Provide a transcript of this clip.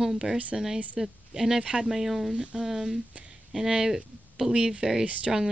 Home births, and I've had my own, and I believe very strongly.